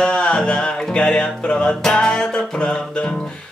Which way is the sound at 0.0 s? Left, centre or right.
Left.